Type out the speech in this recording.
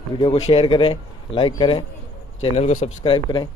Video को share करें, like करें, चैनल को सब्सक्राइब करें।